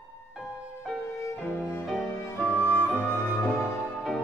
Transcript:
(no speech)